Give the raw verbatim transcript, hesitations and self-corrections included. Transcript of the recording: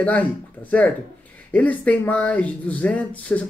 Da Rico, tá certo? Eles têm mais de duzentos e sessenta.